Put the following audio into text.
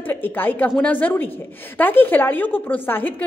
इकाई का होना जरूरी है ताकि खिलाड़ियों को प्रोत्साहित कर।